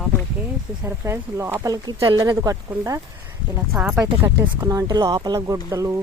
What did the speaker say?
లోపలికి చూసారు ఫ్రెండ్స్, లోపలికి చల్లు అనేది కొట్టకుండా ఇలా చాప అయితే కట్టేసుకున్నాం అంటే లోపల గుడ్డలు.